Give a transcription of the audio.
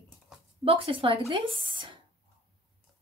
Boxes like this.